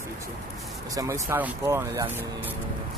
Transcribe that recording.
Sembra di stare un po' negli anni.